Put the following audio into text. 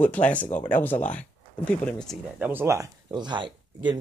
With plastic over it. That was a lie. The people didn't see that. That was a lie. It was hype. Getting